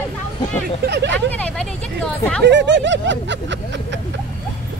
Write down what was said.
Cắn cái này phải đi chích ngừa 6 mũi.